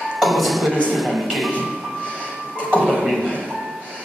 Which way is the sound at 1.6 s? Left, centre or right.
Left.